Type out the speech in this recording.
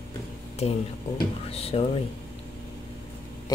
Then, oh, sorry.